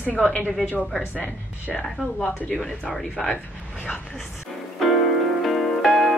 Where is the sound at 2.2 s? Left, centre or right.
Left.